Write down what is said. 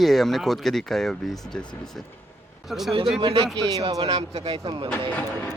है, हमने खोद के दिखा है अभी इस जेसीबी से। तुम्ही म्हणा की बाबा, आमचा काही संबंध आहे.